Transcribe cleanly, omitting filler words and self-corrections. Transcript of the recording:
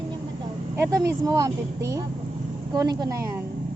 Ito mismo 150? Kunin ko na yan.